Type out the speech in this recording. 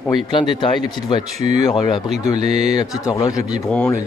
Oui, plein de détails, les petites voitures, la brique de lait, la petite horloge, le biberon, le